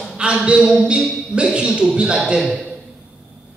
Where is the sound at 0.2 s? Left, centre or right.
Right.